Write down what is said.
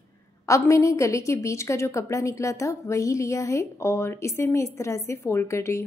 अब मैंने गले के बीच का जो कपड़ा निकला था वही लिया है और इसे मैं इस तरह से फोल्ड कर रही हूँ।